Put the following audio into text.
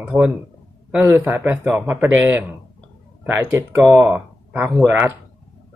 ธน ก็คือสาย 82 พระประแดง สาย 7 ก พาหุรัด